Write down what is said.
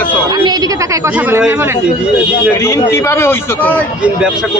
আপনি এইদিকে তাকায় কথা বলেন, হ্যাঁ, বলেন। ঋণ কিভাবে হইছো তুমি? ঋণ ব্যবসা।